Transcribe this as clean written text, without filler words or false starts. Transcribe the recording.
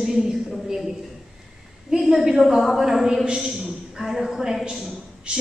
Številnih problemih. Vedno je bilo govora o revščini, kaj lahko rečemo? Še